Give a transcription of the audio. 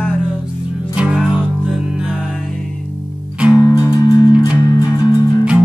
Shadows throughout the night.